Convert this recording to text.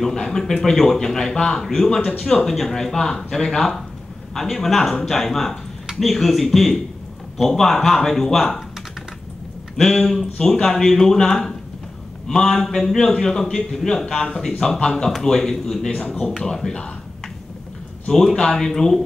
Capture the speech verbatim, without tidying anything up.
ตรงไหนมันเป็นประโยชน์อย่างไรบ้าง หรือมันจะเชื่อมกันอย่างไรบ้างใช่ไหมครับ อันนี้มันน่าสนใจมาก นี่คือสิ่งที่ผมวาดภาพให้ดูว่า หนึ่งศูนย์การเรียนรู้นั้น มันเป็นเรื่องที่เราต้องคิดถึงเรื่องการปฏิสัมพันธ์กับหน่วยอื่นๆในสังคมตลอดเวลา ศูนย์การเรียนรู้